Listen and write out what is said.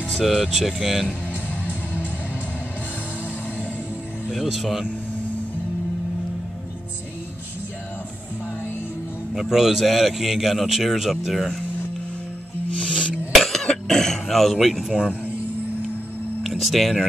Pizza, chicken. Yeah, it was fun. My brother's attic, he ain't got no chairs up there. I was waiting for him and standing there.